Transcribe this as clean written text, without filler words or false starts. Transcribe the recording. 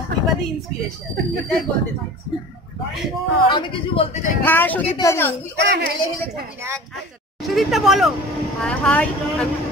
দীপাদি inspiration, এটাই বলতে চাইছি। আমি কিছু বলতে চাই। হ্যাঁ, সুদীপ্তা দি। তুই ওরম হেলে হেলে করবি না একদম। সুদীপ্তা বলো। হাই, আমি।